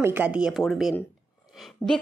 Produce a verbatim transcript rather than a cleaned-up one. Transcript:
অনামিকা দিয়ে পড়বেন।